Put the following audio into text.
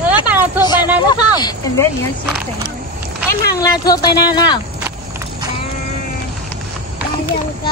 Các bạn là thuộc bài nào nữa không? Em biết em chia sẻ. Em Hằng là thuộc bài nào nào?